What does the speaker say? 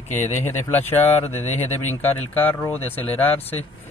Que deje de flashar, deje de brincar el carro, de acelerarse.